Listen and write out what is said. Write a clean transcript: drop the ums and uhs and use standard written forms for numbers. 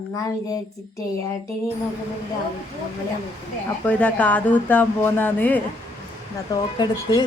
എന്നാ വിചാരിച്ചിട്ട് ഏട്ടനെ നോക്കുന്നുണ്ട്, നമ്മളെ നോക്കുന്നുണ്ട്. അപ്പോൾ ഇതാ കാതുകുത്താൻ പോന്നാന്ന്. ഇതാ തോക്കെടുത്ത്.